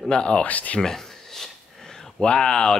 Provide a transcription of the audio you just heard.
No, oh, Steven. Wow.